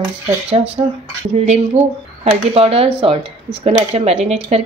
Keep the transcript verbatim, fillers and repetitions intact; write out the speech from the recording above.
अच्छा सा नींबू, हल्दी पाउडर, सॉल्ट, इसको ना अच्छा मैरिनेट कर।